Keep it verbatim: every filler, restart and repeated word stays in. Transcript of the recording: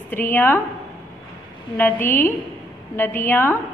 स्त्रियाँ, नदी, नदियाँ।